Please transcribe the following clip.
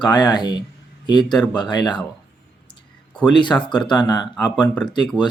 काय आहे हे तर बघायला हवं. खोली साफ करताना आपण प्रत्येक.